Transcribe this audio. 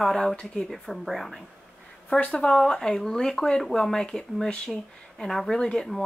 To keep it from browning. First of all, a liquid will make it mushy, and I really didn't want